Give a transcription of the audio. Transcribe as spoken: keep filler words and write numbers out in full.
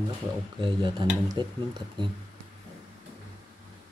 Rất là ok. Giờ Thành đang test miếng thịt nha.